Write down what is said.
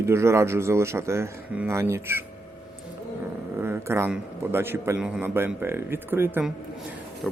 Дуже раджу залишати на ніч кран подачі пального на БМП відкритим.